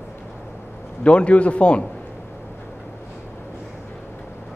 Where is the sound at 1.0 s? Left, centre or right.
Left.